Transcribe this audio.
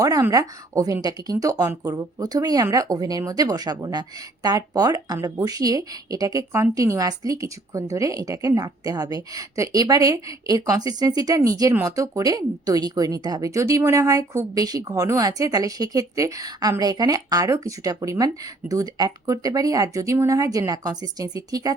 আমরা ওভেনটাকে কিন্তু অন করব। প্রথমেই আমরা ওভেনের মধ্যে বসাবো না, তারপর আমরা বসিয়ে এটাকে কন্টিনিউয়াসলি কিছুক্ষণ ধরে এটাকে নাড়তে হবে। তো এবারে এর কনসিস্টেন্সিটা নিজের মতো করে তৈরি করে নিতে হবে। যদি মনে হয় খুব বেশি ঘন আছে, তাহলে সেক্ষেত্রে আমরা এখানে আরও কিছুটা পরিমাণ দুধ অ্যাড করতে পারি। আর যদি মনে হয় যে না, কনসিস্টেন্সি ঠিক আছে।